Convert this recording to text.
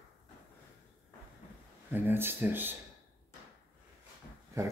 And that's this. Got a